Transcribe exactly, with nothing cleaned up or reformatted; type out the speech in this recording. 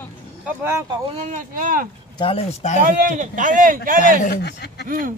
Kabang, kaunan na siya. Challenge, challenge. Challenge, challenge, challenge. Mm.